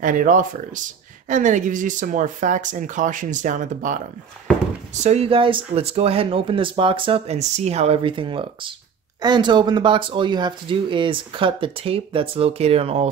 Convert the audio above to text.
And it offers. And then it gives you some more facts and cautions down at the bottom. So you guys, let's go ahead and open this box up and see how everything looks. And to open the box, all you have to do is cut the tape that's located on all